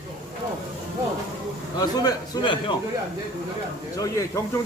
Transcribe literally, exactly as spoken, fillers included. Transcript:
아, 소매, 소매, 형. 조절이 안 돼, 조절이 안 돼. 저기 경총.